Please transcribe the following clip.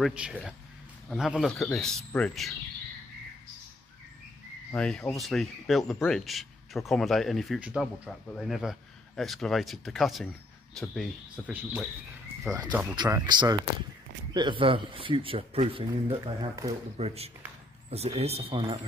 Bridge here, and have a look at this bridge. They obviously built the bridge to accommodate any future double track, but they never excavated the cutting to be sufficient width for double track. So a bit of future proofing in that they have built the bridge as it is. I find that